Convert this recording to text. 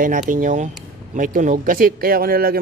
Natin yung may tunog kasi kaya ko nilalagay.